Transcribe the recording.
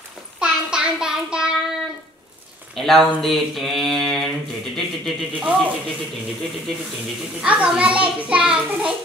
Tan tan tan tan. ఎలా ఉంది? మళ్ళీ ఎక్స్ట్రా.